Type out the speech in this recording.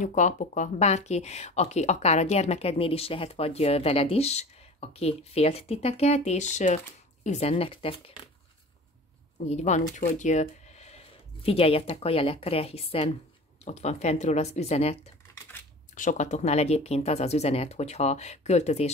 Anyuka, apuka, bárki, aki akár a gyermekednél is lehet, vagy veled is, aki félt titeket, és üzen nektek. Így van, úgyhogy figyeljetek a jelekre, hiszen ott van fentről az üzenet. Sokatoknál egyébként az az üzenet, hogyha költözés